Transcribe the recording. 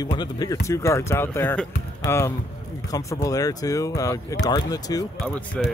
One of the bigger two guards out there. You comfortable there too? Guarding the two? I would say.